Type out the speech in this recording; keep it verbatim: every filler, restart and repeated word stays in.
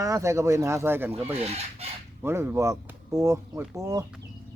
ใส่ก็บ่เห็นหาใส่กันก็บ่เห็น ผมเลยไปบอกปู่โอ้ยปู่